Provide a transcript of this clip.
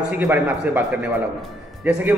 उसी के बारे में आपसे बात करने वाला हूँ। जैसे कि।